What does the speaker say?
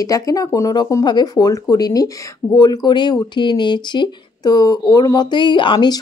এটাকে না কোনো রকমভাবে ফোল্ড করিনি, গোল করে উঠিয়ে নিয়েছি। তো ওর মতোই আমি।